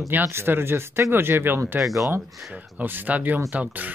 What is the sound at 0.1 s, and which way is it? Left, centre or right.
Speech, right.